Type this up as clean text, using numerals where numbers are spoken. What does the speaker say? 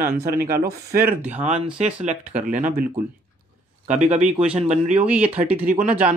Answer निकालो, फिर ध्यान से सिलेक्ट कर लेना बिल्कुल। कभी कभी इक्वेशन बन रही होगी, ये 33 को ना जान।